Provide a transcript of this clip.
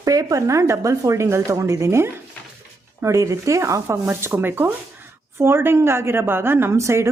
ಪೇಪರ್ನ ಡಬಲ್ ಫೋಲ್ಡಿಂಗಲ್ಲಿ ತೊಗೊಂಡಿದ್ದೀನಿ ನೋಡಿ. ಈ ರೀತಿ ಆಫ್ ಆಗಿ ಮರ್ಚ್ಕೊಬೇಕು. ಫೋಲ್ಡಿಂಗ್ ಆಗಿರೋ ಭಾಗ ನಮ್ಮ ಸೈಡು.